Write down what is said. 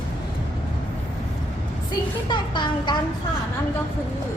สิ่งที่แตกต่างกันค่ะนั่นก็คือ